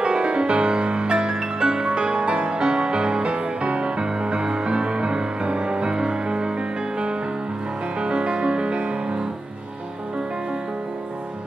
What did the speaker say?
(no speech)